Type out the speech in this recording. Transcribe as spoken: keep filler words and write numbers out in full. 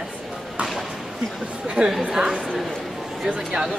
He was like, yeah, I go.